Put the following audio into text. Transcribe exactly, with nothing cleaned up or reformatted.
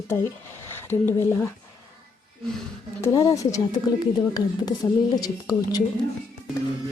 రెండు వేల తులారాశి జాతకులకు ఇది ఒక అద్భుత సమయంగా చెప్పుకోవచ్చు.